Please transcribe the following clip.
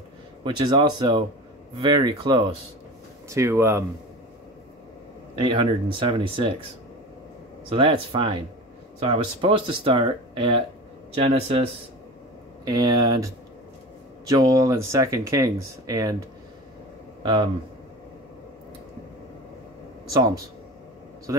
which is also very close to 876. So that's fine. So I was supposed to start at Genesis and Joel and Second Kings and Psalms. So